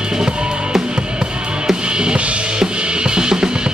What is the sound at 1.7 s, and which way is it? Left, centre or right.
Drum, right.